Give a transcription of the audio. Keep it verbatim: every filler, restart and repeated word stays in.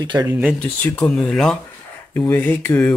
Truc à lui mettre dessus comme là. Et vous verrez que.